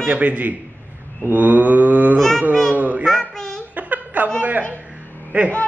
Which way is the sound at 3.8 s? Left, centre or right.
Right.